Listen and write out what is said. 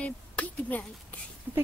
Pigment.